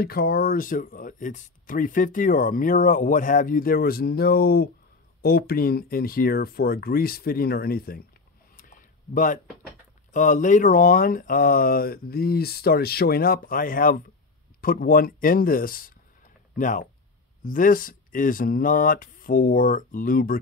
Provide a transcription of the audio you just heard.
Cars, it's 350 or a Miura or what have you, there was no opening in here for a grease fitting or anything. But later on, these started showing up. I have put one in this. Now, this is not for lubrication.